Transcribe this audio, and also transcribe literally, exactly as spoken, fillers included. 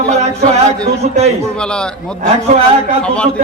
একশো এক দুশো তেইশ দুপুরবেলা একশো এক আর দুশো।